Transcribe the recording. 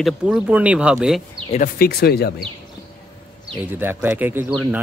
এটা পুরোপুরিভাবে এটা ফিক্স হয়ে যাবে। এই যে দেখো, একে একে করে।